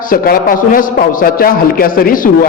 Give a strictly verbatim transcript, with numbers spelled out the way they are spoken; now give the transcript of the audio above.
सकाळपासूनच पावसाच्या हलक्या सरी सुरू.